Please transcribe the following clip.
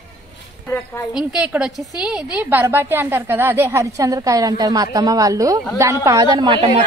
ఇంకా ఇక్కడ వచ్చేసి ఇది బరబాటి అంటారు కదా, అదే హరిచంద్రకాయలు అంటారు మా అత్తమ్మ వాళ్ళు, దాని పాదనమాట.